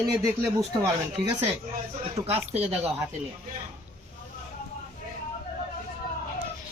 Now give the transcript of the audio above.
নিয়ে দেখলে বুঝতে পারবেন, ঠিক আছে? একটু কাছ থেকে দেখাও হাতে নিয়ে।